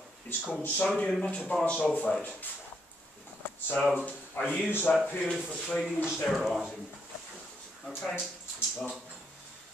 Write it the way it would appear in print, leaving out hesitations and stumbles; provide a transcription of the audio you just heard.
It's called sodium metabisulfate. So I use that purely for cleaning and sterilising. Okay. Well.